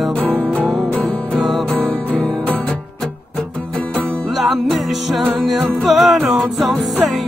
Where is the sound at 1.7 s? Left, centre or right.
Left.